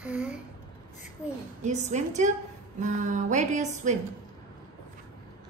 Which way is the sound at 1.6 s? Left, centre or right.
Right.